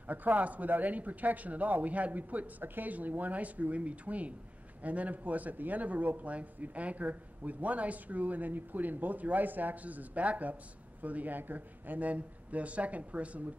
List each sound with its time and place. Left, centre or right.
0.1 s a man's voice: right